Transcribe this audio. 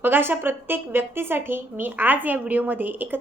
मग अशा प्रत्येक व्यक्तीसाठी मी आज या व्हिडिओमध्ये एक